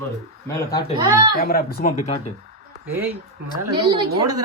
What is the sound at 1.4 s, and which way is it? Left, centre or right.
Speech, left.